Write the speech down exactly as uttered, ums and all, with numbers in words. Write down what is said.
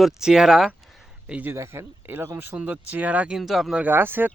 চেহারা, এই যে দেখেন এরকম সুন্দর চেহারা কিন্তু আপনার গাছে।